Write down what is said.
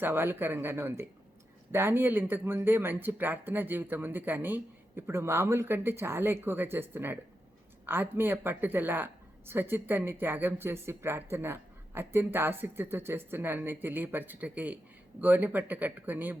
సవాలుకరంగానే ఉంది. దానియేలు ఇంతకుముందే మంచి ప్రార్థనా జీవితం ఉంది, కానీ ఇప్పుడు మామూలు కంటే చాలా ఎక్కువగా చేస్తున్నాడు. ఆత్మీయ పట్టుదల, స్వచిత్తాన్ని త్యాగం చేసి ప్రార్థన అత్యంత ఆసక్తితో చేస్తున్నానని తెలియపరచుటకై గోనెపట్ట కట్టుకొని.